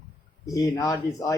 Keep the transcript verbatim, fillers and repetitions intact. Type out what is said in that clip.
ఈనాటి సాహిత్య.